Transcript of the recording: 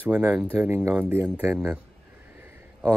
When I'm turning on the antenna.